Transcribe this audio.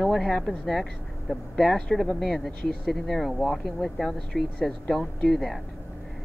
Know what happens next? The bastard of a man that she's sitting there and walking with down the street says, don't do that.